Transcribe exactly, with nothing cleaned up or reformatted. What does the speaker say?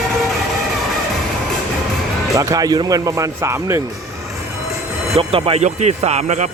ราคาอยู่น้ำเงินประมาณ สามหนึ่ง ยกต่อไปยกที่ สาม นะครับ